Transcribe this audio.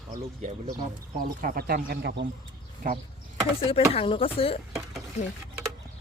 เอาลูกใหญ่ไปเริ่ม ครับพอลูกค้าประจำกันครับผมครับ ให้ซื้อไปถังหนูก็ซื้อ นี่